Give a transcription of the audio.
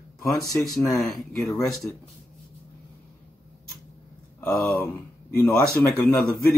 Punch 6ix9ine get arrested. You know, I should make another video.